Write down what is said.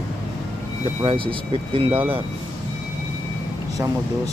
The price is $15. Some of those.